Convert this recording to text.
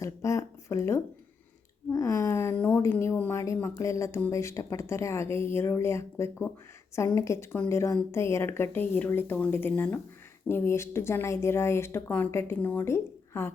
ಸ್ವಲ್ಪ ಫುಲ್ಲು. ನೋಡಿ ನೀವು ಮಾಡಿ, ಮಕ್ಕಳೆಲ್ಲ ತುಂಬ ಇಷ್ಟಪಡ್ತಾರೆ. ಹಾಗೆ ಈರುಳ್ಳಿ ಹಾಕಬೇಕು. ಸಣ್ಣಕ್ಕೆ ಹೆಚ್ಕೊಂಡಿರೋಂಥ 2 ಗಡ್ಡೆ ಈರುಳ್ಳಿ ತೊಗೊಂಡಿದ್ದೀನಿ ನಾನು. ನೀವು ಎಷ್ಟು ಜನ ಇದ್ದೀರಾ, ಎಷ್ಟು ಕ್ವಾಂಟಿಟಿ ನೋಡಿ.